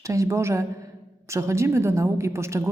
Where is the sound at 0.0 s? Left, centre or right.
Right.